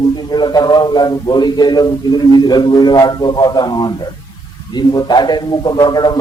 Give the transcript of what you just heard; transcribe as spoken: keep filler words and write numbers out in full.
బిళ్ళ కర్ర లేకపోతే గోళీకాయలో గుచ్చుకుని వీధిలోకి వెళ్ళి వాడుకోపోతాను అంటాడు. దీనికి ఒక తాటాకు ముక్క దొరకడం.